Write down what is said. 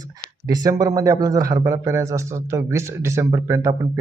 डिसेंबरमध्ये आपल्याला जर हरभरा पेरायचा असेल तर 20 डिसेंबरपर्यंत आपण.